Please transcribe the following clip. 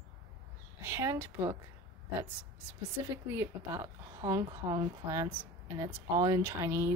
handbook that's specifically about Hong Kong plants, and it's all in Chinese.